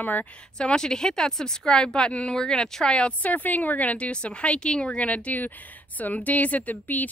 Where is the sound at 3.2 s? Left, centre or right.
Left.